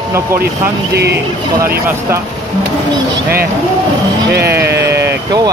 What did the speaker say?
残り3時となりました。ね、今日は。